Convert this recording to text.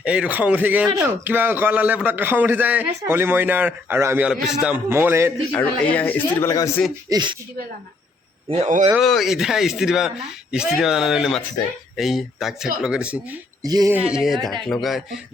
এইটো খং উঠি গ'ল, কিবা কলালে পটককৈ খং উঠি যায় কলি মইনাৰ। আৰু আমি অলপ পিছত যাম মঙলহেত। আৰু এয়া ইস্ত্ৰি দিব লগা হৈছে। ইছ, অ' এতিয়া ইস্ত্ৰি দিবা জানা বুলি মাতিছে তাই। এই দাগ চাগ লগাই দিছে, ইয়ে দাগ লগাই।